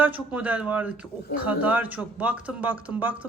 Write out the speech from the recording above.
Çok model vardı ki, o kadar çok. Baktım baktım baktım.